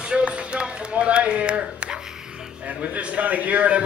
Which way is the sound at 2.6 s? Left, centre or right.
Right.